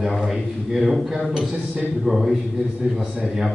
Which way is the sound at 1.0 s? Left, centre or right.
Centre.